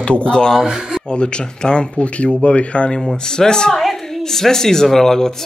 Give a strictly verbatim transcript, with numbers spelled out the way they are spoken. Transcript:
Tuku glavom. Odlično, taman put ljubavi, honeymoon, sve si, sve si izabrala, Goco.